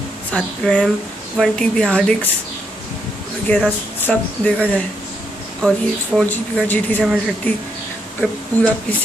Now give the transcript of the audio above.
साथ RAM, 1 TB hard disk वगैरह सब देखा जाए। और ये 4 GB का GT 730 पर पूरा PC।